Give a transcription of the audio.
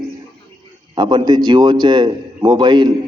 आपण ते जिओचे मोबाईल.